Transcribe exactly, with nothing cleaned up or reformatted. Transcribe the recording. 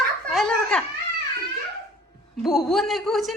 വായിലിറക്കാം. Boobu വന്നേക്കു.